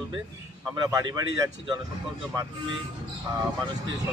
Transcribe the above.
চলবে। আমরা বাড়ি বাড়ি যাচ্ছি, জনসম্পর্কের মাধ্যমে মানুষকে।